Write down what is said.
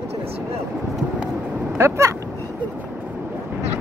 Hoppa.